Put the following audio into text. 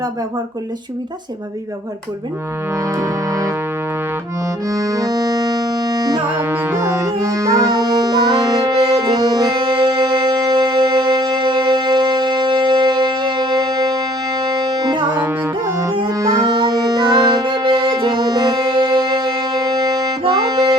ব্যবহার করলে সুবিধা, সেভাবেই ব্যবহার করবেন। নাম ধরে তার ডাকবে যদি, নাম ধরে তার ডাকবে যদি, রবে।